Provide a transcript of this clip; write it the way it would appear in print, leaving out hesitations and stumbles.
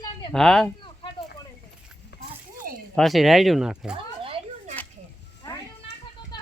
હા, પાછી રાયડું નાખે. રાયડું નાખે.